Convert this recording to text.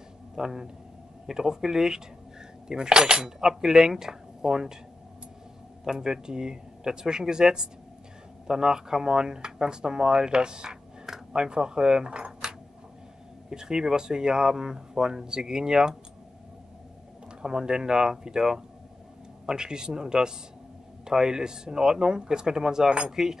Dann hier drauf gelegt, dementsprechend abgelenkt und dann wird die dazwischen gesetzt. Danach kann man ganz normal das einfache Getriebe, was wir hier haben von Siegenia, kann man denn da wieder anschließen und das Teil ist in Ordnung. Jetzt könnte man sagen, okay, ich